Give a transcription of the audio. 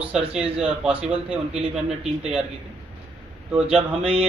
Searches possible थे उनके लिए भी हमने टीम तैयार की थी। तो जब हमें ये